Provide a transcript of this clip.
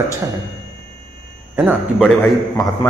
अच्छा है, है ना, कि बड़े भाई महात्मा।